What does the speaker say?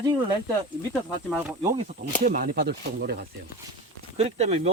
가지를 낼 때 밑에서 받지 말고 여기서 동시에 많이 받을 수 있도록 노력하세요. 그렇기 때문에.